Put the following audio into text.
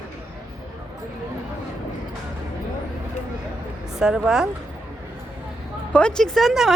Sarıbal. Ponçik sen de mi?